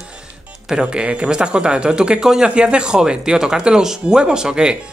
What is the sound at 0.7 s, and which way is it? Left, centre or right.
Speech, right.